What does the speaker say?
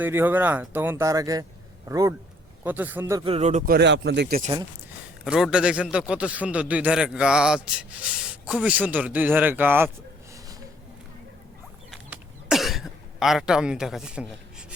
তৈরি হবে না, তখন তার আগে রোড কত সুন্দর করে রোড করে আপনি দেখতেছেন। রোডটা দেখছেন তো কত সুন্দর, দুই ধারে গাছ, খুবই সুন্দর, দুই ধারে গাছ। আর একটা আমি দেখাচ্ছি সুন্দর।